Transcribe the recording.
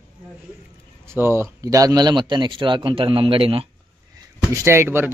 So ಇದಾದಮೇಲೆ ಮತ್ತೆ next ಹಾಕೊಂತಾರೆ ನಮ್ಮ ಗಾಡಿನೂ. ಇಷ್ಟೇ ಹೈಟ್ ಬರುತ್ತೆ.